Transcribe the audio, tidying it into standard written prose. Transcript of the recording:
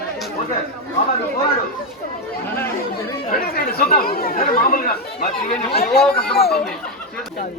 Okay బాబా, నువ్వు పోరాడు. పెట్టేసేయండి, చూద్దాం. సరే, మామూలుగా మా త్రివేణి ఓ కష్టపడుతుంది.